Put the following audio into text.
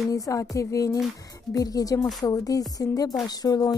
ATV'nin Bir Gece Masalı dizisinde başrol.